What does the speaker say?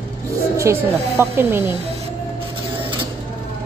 Chasing the fucking meaning.